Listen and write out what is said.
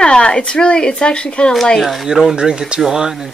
Yeah, it's actually kind of light. Yeah, you don't drink it too hot and